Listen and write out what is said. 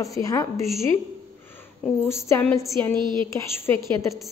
فيها بال jus، واستعملت يعني كحشو فاكهة درت.